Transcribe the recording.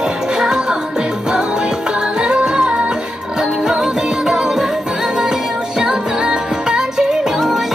How long before we fall in love? Let me know, do you know? 나만의 ocean. 난.